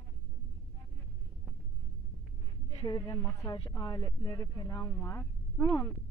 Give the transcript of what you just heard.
Şöyle masaj aletleri falan var. Ama